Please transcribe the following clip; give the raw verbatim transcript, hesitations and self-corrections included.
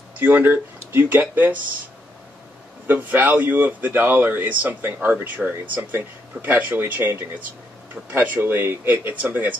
Do you under, do you get this? The value of the dollar is something arbitrary. It's something perpetually changing. It's perpetually, it, it's something that's